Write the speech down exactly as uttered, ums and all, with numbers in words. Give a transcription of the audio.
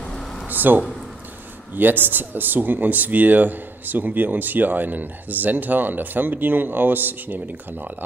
So, jetzt suchen, uns wir, suchen wir uns hier einen Center an der Fernbedienung aus. Ich nehme den Kanal.